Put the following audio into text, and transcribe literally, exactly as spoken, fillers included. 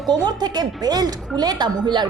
কোমর থেকে বেল্ট খুলে তা মহিলার।